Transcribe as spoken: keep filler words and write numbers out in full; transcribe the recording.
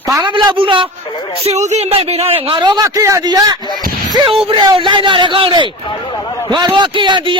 ဘာမှမလုပ်ဘူးနော်။စစ်ဦးစီးမိန့်ပေးထားတယ်ငါတို့က K N D ရဲ့စစ်ဥပဒေကိုလိုက်နာတဲ့ကောင်တွေငါတို့က K N D။